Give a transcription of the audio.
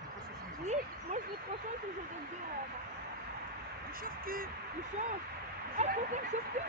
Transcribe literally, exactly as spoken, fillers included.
Oui, moi je veux trois choses et je donne deux à la Du chauffe-cul. Du chauffe. Ah, faut faire chauffe-cul.